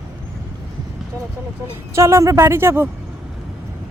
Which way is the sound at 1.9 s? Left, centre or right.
Right.